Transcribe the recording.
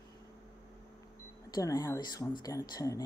I don't know how this one's going to turn